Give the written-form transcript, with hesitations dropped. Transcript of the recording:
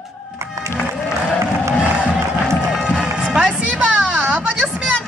Спасибо! Аплодисменты!